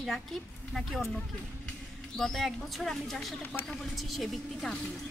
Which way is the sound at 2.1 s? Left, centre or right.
Centre.